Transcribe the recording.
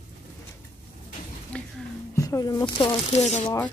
Şöyle masa örtüleri var.